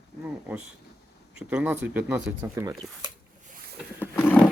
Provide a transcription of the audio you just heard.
Ну, ось 14-15 см.